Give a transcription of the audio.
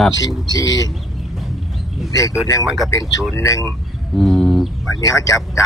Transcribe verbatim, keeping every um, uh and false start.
สี่สี่เลขตัวหนึ่งมันก็เป็นศูนย์หนึ่ง อืม วันนี้เขาจับ